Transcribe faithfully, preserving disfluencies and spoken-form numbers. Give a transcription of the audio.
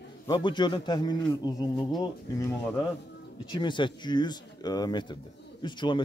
Və bu gölün təxmini uzunluğu ümumi olaraq iki min səkkiz yüz metrdir. üç kilometr.